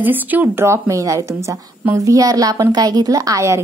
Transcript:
Resistive drop मिळणार आहे तुमचा. मग VR ला आपण काय घेतलं? IR.